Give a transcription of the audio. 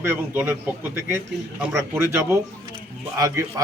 এবং দলের পক্ষ থেকে আমরা করে যাব। আগে।